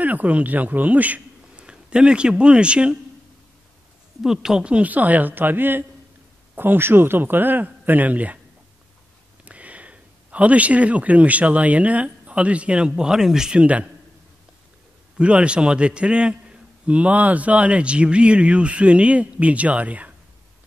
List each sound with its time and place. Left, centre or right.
0.0 s a man's voice: centre
4.2 s a man's voice: centre
9.4 s speech: centre
15.1 s a man's voice: centre